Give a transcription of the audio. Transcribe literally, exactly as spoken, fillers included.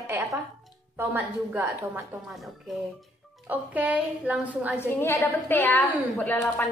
Eh apa? Tomat juga, tomat-tomat. Oke. Oke, langsung aja. Ini ada pete ya, hmm. buat lalapan.